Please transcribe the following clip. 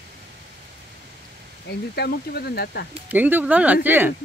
앵두 따먹기보다 낫다. 냉두보다 낫지?